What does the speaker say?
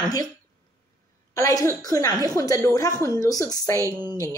งที่ อะไรคือหนังที่คุณจะดูถ้าคุณรู้สึกเซ็งอย่างเงี้ย